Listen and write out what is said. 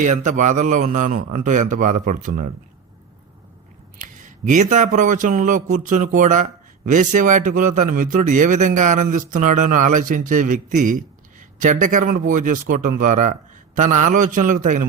ఎంత బాధల్లో ఉన్నాను అంటూ ఎంత బాధపడుతున్నాడు. గీతా ప్రవచనంలో కూర్చుని కూడా వేశ్యవాటికలో తన మిత్రుడు ఏ విధంగా ఆనందిస్తున్నాడని ఆలోచించే వ్యక్తి చెడ్డ కర్మను పోగు చేసుకోవటం ద్వారా తన ఆలోచనలకు తగిన